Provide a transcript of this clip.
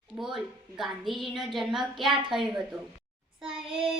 બોલ, ગાંધીજીનો જન્મ ક્યાં થયો હતો? સાહેબ.